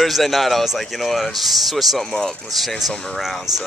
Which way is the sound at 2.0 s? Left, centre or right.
Centre.